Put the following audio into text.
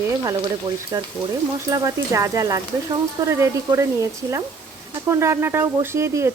ভালো করে পরিষ্কার করে মশলাপাতি যা যা লাগবে সমস্ত রেডি করে নিয়েছিলাম। এখন রান্নাটাও বসিয়ে দিয়েছি।